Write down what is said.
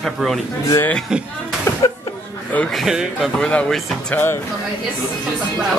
Pepperoni. Dang. Okay, my boy not wasting time.